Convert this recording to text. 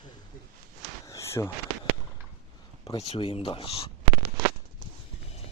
Все. Працюємо далі.